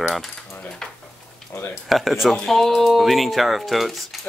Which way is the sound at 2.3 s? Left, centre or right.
Centre.